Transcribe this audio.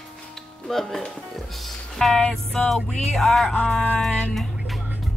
Love it. Yes. Guys, so we are on.